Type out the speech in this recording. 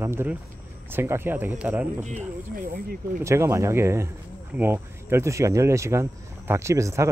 사람들을 생각해야 되겠다라는 겁니다. 제가 만약에 뭐 12시간, 14시간 닭집에서 닭을